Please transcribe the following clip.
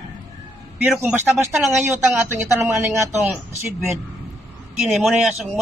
Pero kung basta-basta lang ang yuta ang atong itanom aning atong seedbed, kini mo na.